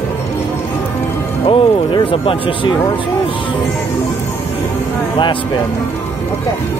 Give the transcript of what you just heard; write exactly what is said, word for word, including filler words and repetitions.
Oh, there's a bunch of seahorses. Last spin. Okay.